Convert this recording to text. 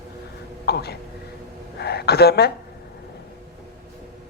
거기. 그 다음에.